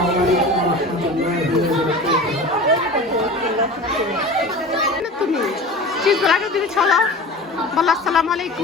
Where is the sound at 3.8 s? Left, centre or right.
Centre.